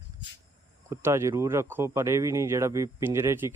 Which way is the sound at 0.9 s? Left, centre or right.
Centre.